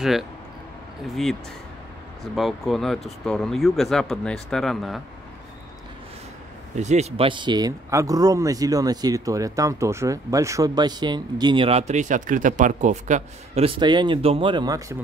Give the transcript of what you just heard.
Вид с балкона в эту сторону. Юго-западная сторона. Здесь бассейн, огромная зеленая территория, там тоже большой бассейн, генератор есть, открытая парковка. Расстояние до моря максимум.